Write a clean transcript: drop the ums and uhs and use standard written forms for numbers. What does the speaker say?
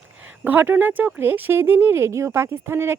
ঘটনাচক্রে সেই দিনই রেডিও পাকিস্তানের এক